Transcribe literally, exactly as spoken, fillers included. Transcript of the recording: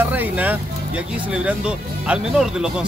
Reina, y aquí celebrando al menor de los.